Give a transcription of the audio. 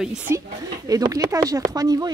Ici. Et donc l'étagère 3 niveaux.